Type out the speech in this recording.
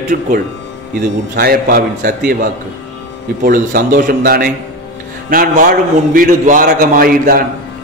பெற்றுக்கொள். இது உன் சாய்பாபாவின் சத்திய வாக்கு. இப்பொழுது சந்தோஷம்தானே? நான் வாழும் உன் வீடு துவாரகமாயிதான்.